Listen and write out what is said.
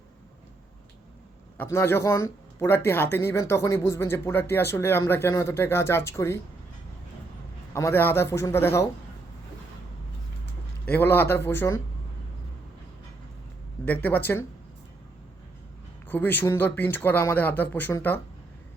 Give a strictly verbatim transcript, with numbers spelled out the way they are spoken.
আপনারা যখন প্রোডাক্টটি হাতে নেবেন তখনই বুঝবেন যে প্রোডাক্টটি আসলে আমরা কেন এত টাকা চার্জ করি। আমাদের হাতার পোষণটা দেখাও। এই হলো হাতার পোষণ, দেখতে পাচ্ছেন খুবই সুন্দর প্রিন্ট করা আমাদের হাতার পোষণটা।